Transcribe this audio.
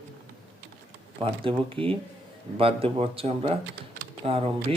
বাদ দেব কি? বাদ দেব হচ্ছে আমরা প্রারম্ভিক।